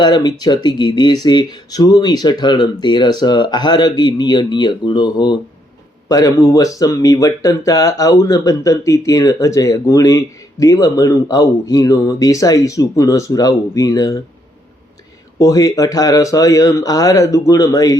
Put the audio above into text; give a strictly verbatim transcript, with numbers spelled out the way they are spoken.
મિચ્છતિ દેશે સુમી સઠાણમ તેરસ આહારગી નિય નિય ગુણો હો. પરમુવસમ્મી વટ્ટંતા આઉ ન બંધંતી તેણ અજય ગુણે દેવમણુ આઉ હીણો દેસાઈ સુપુણ સુરાઓ વીણા. ઓહે અઠાર સ્વયં આહાર દુગુણ.